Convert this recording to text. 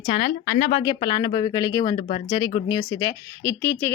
Channel. Annabhagya ಫಲಾನುಭವಿಗಳಿಗೆ ಒಂದು ಭರ್ಜರಿ ಗುಡ್ ನ್ಯೂಸ್ ಇದೆ. ಇತ್ತೀಚೆಗೆ.